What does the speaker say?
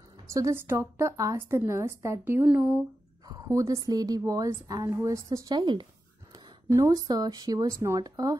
So this doctor asked the nurse that, do you know who this lady was and who is this child? No sir, she was not a